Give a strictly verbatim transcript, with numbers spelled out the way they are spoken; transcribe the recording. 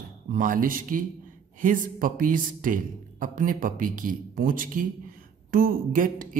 मालिश की, his puppies tell, अपने पपी की पूंछ की, टू गेट।